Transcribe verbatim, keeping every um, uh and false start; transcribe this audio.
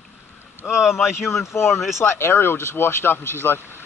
Oh, my human form. It's like Ariel just washed up and she's like,